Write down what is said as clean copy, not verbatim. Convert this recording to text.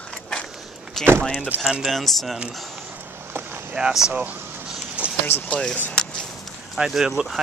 Gain my independence, and yeah, so here's the place. I